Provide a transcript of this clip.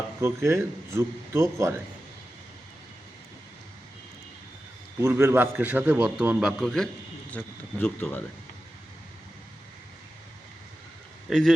বাক্যকে যুক্ত করে, পূর্বের বাক্যের সাথে বর্তমান বাক্যকে যুক্ত করে। এই যে।